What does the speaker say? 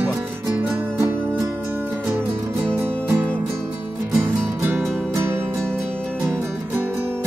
(no speech)